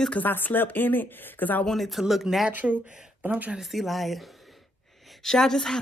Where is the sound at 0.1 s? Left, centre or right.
Left.